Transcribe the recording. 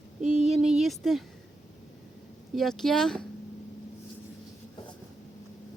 І її не їсти, як я.